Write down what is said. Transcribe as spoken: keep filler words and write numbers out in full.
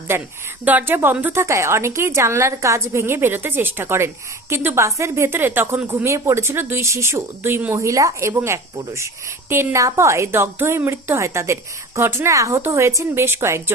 দেন। দরজা বন্ধ থাকায় অনেকেই জানলার কাচ ভেঙে বেরোতে চেষ্টা করেন, কিন্তু বাসের ভেতরে তখন ঘুমিয়ে পড়েছিল দুই শিশু, দুই মহিলা এবং এক পুরুষ। টের না পাওয়ায় দগ্ধ হয়ে মৃত্যু হয় তাদের। ঘটনায় আহত হয়েছেন বেশ কয়েকজন।